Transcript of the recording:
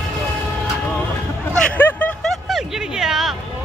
गिर गया।